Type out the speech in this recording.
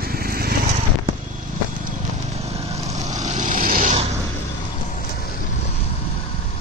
(no speech)